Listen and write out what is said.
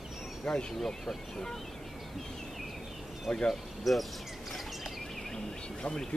The guy's a real prick too. I got this. Let me see. How many people?